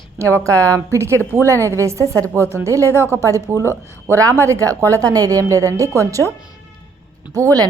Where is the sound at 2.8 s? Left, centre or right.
Left.